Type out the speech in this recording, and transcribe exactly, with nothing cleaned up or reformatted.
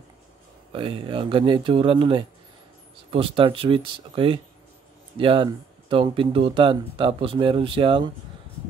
Okay, ang ganyan itsura nun eh. Push start switch, okay? Yan, itong pindutan. Tapos meron siyang